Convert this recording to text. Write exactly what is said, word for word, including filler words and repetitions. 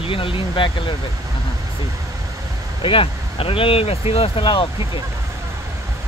You're gonna lean back a little bit. Ajá, sí. Oiga, arréglale el vestido de este lado, kick it.